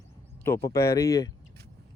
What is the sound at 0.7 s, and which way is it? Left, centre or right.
Speech, centre.